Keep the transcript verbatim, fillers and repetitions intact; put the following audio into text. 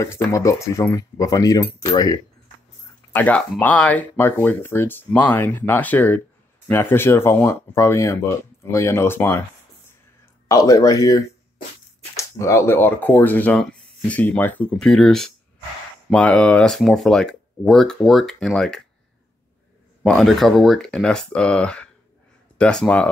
I can steal my belts, you feel me? But if I need them, they're right here. I got my microwave and fridge, mine, not shared. I mean, I could share it if I want. I probably am, but I'm letting y'all know it's mine. Outlet right here. Outlet all the cords and junk. You see my two computers. My, uh, that's more for like work, work, and like my undercover work. And that's, uh, that's my